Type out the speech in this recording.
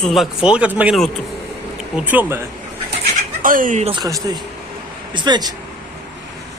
Bak, forluk yaptım, ben yine unuttum. Unutuyorum ben. Ay, nasıl kaçtı? İspenç.